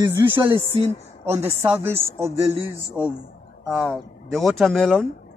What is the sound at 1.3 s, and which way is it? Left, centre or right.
Speech, centre.